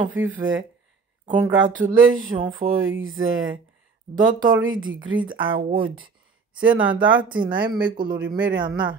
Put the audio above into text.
Of Ife congratulations for his doctorate degree award. Say na dat thing na im make Olori Mariam now.